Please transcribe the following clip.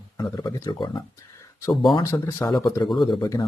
ಅನ್ನೋದ್ರ ಬಗ್ಗೆ ತಿಳ್ಕೊಳ್ಳೋಣ. ಸೊ ಬಾಂಡ್ಸ್ ಅಂದರೆ ಸಾಲಪತ್ರಗಳು. ಅದರ ಬಗ್ಗೆ ನಾನು.